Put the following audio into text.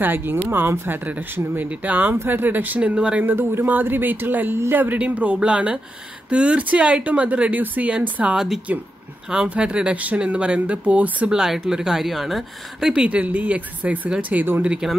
സാഗിങ്ങും ആം fat റിഡക്ഷനും വേണ്ടിയിട്ട്. ആം fat reduction എന്ന് പറയുന്നത് ഒരുമാതിരി വെയിറ്റുള്ള എല്ലാവരുടെയും പ്രോബ്ലമാണ്. തീർച്ചയായിട്ടും അത് റെഡ്യൂസ് ചെയ്യാൻ സാധിക്കും. ആം ഫാറ്റ് റിഡക്ഷൻ എന്ന് പറയുന്നത് പോസിബിൾ ആയിട്ടുള്ളൊരു കാര്യമാണ്. റിപ്പീറ്റഡ്ലി ഈ എക്സസൈസുകൾ ചെയ്തുകൊണ്ടിരിക്കണം.